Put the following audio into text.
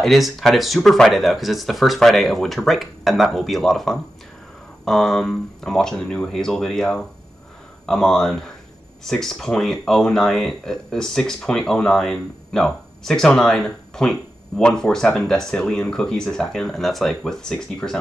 It is kind of Super Friday though, because it's the first Friday of winter break, and that will be a lot of fun. I'm watching the new Hazel video. I'm on 6.09, 6.09, no, 609.147 decillion cookies a second, and that's like with 60%